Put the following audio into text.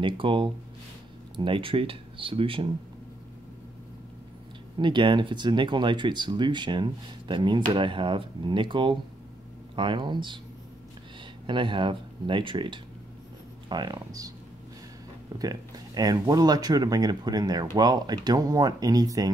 Nickel nitrate solution. And again, if it's a nickel nitrate solution, that means that I have nickel ions and I have nitrate ions. Okay, and what electrode am I going to put in there? Well, I don't want anything.